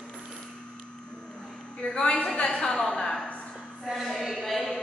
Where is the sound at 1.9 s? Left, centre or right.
Centre.